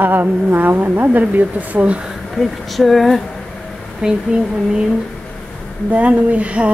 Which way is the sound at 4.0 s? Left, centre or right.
Centre.